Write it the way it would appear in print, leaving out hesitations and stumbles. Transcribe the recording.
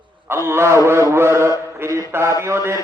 আল্লাহু আকবার। ফেরেশতা, আমি ওদের।